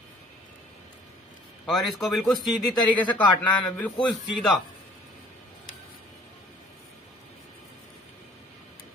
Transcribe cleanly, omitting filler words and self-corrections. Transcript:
और इसको बिल्कुल सीधी तरीके से काटना है हमें, बिल्कुल सीधा।